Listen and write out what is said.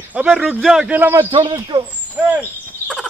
अबे रुक जा, अकेला मत छोड़ मुझको।